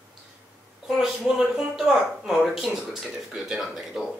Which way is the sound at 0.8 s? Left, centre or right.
Centre.